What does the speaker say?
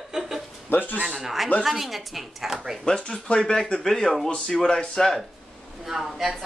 Let's just. I don't know. I'm hunting a tank top right now. Let's just play back the video and we'll see what I said. No, that's.